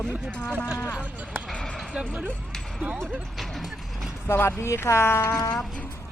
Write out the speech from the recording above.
มีผู้พามา สวัสดีครับ